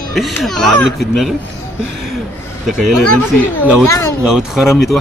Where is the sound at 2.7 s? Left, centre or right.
Centre.